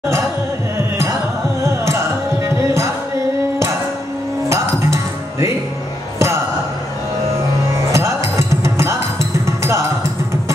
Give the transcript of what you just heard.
Ri, ta, dha, na, ta.